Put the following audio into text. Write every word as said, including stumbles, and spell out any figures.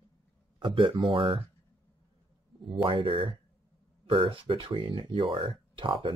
a bit more wider berth between your top and